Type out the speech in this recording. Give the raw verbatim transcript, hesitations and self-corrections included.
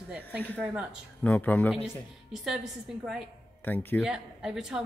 Thank you very much. No problem. And your, your service has been great. Thank you. Yeah, every time.